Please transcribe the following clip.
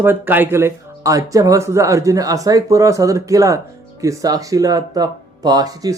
भागात काय केलंय? आजच्या भागात सुद्धा अर्जुनने असा एक पुरावा सादर केला की साक्षीला आता फाशीची.